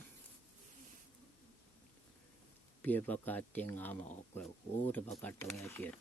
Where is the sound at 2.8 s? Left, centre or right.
Centre.